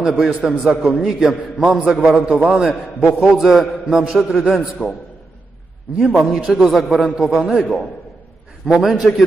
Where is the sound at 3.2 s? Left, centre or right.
Centre.